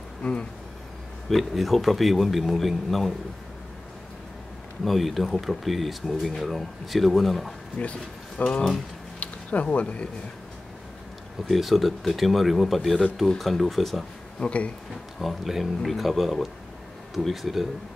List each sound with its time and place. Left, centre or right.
0.2 s speech: left
1.3 s a man's voice: centre
4.8 s a man's voice: centre
7.7 s speech: left
8.5 s speech: centre
9.2 s speech: left
11.4 s a man's voice: centre
14.4 s speech: left
15.1 s a man's voice: centre